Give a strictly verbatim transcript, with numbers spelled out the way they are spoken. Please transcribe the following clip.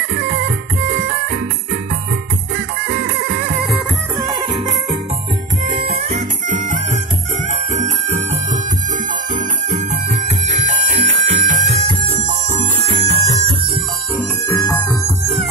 (no speech)